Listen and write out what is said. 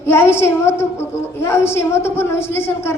याविषयी महत्त्वपूर्ण विश्लेषण.